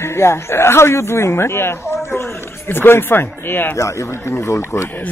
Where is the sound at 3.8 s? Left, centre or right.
Left.